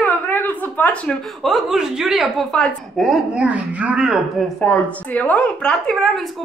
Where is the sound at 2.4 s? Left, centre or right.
Centre.